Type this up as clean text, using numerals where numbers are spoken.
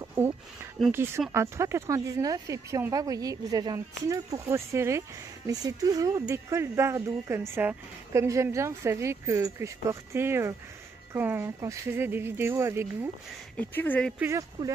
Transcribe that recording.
Haut. Donc ils sont à 3,99 € et puis en bas, vous voyez, vous avez un petit nœud pour resserrer, mais c'est toujours des cols bardeaux comme ça, comme j'aime bien, vous savez, que je portais quand je faisais des vidéos avec vous. Et puis vous avez plusieurs couleurs.